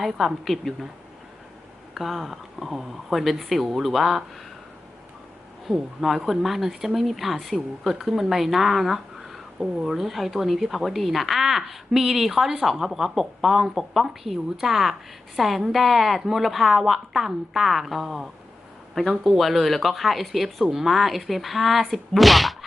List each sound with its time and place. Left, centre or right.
0.0 s speech: centre
2.0 s speech: centre
5.6 s speech: centre